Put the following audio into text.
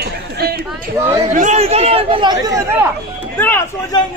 इधर इधर इधर इधर।